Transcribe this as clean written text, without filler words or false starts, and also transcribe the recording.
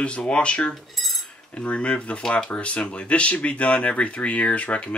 Lose the washer and remove the flapper assembly. This should be done every 3 years, recommended.